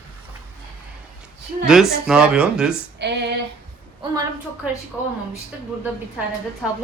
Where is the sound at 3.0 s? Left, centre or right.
Right.